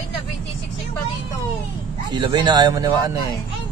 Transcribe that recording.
Labi, sisiksik pa dito. Si Lavina ayaw maniwaan eh.